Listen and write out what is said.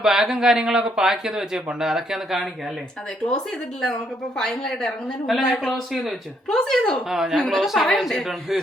ബാഗും കാര്യങ്ങളൊക്കെ പാക്ക് ചെയ്ത് വെച്ചേപ്പുണ്ട്, അതൊക്കെ ഒന്ന് കാണിക്കാം അല്ലേ? അതെ, ക്ലോസ് ചെയ്തിട്ടില്ല. നമുക്കിപ്പോ ഫൈനലായിട്ട് ഇറങ്ങുന്നതിന് അല്ല, ഞാൻ ക്ലോസ് ചെയ്ത് വെച്ചു. ക്ലോസ് ചെയ്തോ? ആ, ഞാൻ ക്ലോസ് ചെയ്ത് വെച്ചിട്ടുണ്ട്.